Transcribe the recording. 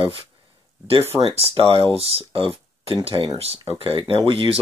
Different styles of containers. Okay, now we use